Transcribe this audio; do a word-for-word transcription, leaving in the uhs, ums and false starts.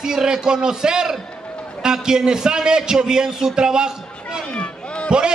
Y reconocer a quienes han hecho bien su trabajo. Por